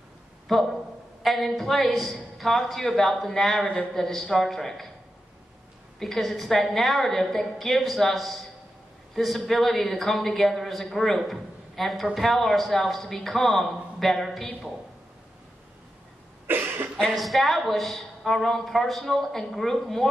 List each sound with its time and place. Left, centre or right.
0.5 s a man's voice: centre
5.9 s a man's voice: centre
16.4 s cough: right
17.1 s a man's voice: centre